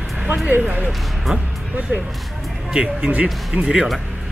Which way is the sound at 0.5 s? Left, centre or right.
Right.